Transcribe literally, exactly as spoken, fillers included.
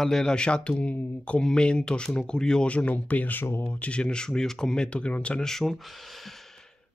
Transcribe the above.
Lasciate un commento, sono curioso, non penso ci sia nessuno, io scommetto che non c'è nessuno.